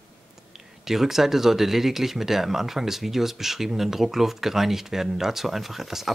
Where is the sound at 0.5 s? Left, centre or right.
Centre.